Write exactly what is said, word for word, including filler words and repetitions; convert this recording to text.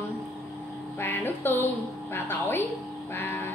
và nước tương và tỏi và.